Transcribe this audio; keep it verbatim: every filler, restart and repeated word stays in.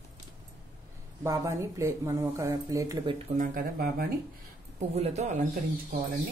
బాబాని ప్లే మనం ఒక ప్లేట్లో పెట్టుకున్నాం కదా, బాబాని పువ్వులతో అలంకరించుకోవాలండి.